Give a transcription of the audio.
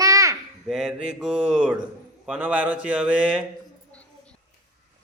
Very good. કોનો વારો છે હવે?